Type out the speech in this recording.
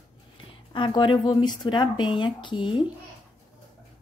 Agora, eu vou misturar bem aqui.